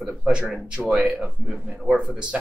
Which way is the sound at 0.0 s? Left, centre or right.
Centre.